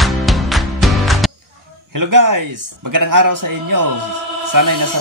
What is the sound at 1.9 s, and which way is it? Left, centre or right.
A man's voice, right.